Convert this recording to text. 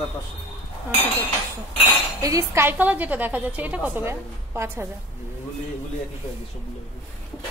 8500। এই যে sky colour যেটা দেখা যাচ্ছে, এটা কত ভাইয়া? 5000। এগুলি একই প্রাইস সবগুলো।